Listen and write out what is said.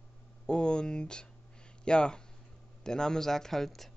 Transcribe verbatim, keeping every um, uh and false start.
Und ja, der Name sagt halt.